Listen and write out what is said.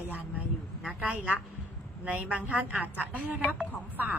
ยานมาอยู่นะใกล้ละ ในบางท่านอาจจะได้รับของฝาก